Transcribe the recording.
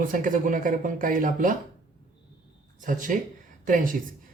संख्येचा गुणाकार पण काय येईल आपला? 783च.